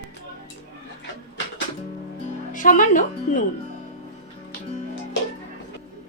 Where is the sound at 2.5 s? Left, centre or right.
Left.